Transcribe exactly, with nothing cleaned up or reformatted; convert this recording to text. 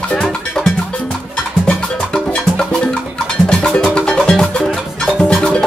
(no speech)